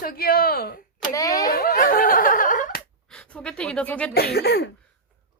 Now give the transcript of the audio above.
저기요. 네. 소개팅이다, 소개팅.